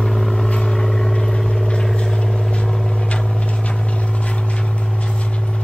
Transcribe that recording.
(no speech)